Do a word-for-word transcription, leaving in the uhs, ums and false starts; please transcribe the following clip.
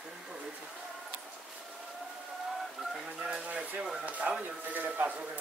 Un poquito. Esta mañana no le eché porque no estaba, yo no sé qué le pasó. Que no.